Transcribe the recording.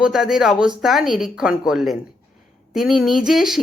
দেবতাদের অবস্থা নিরীক্ষণ করলেন। তিনি নিজে।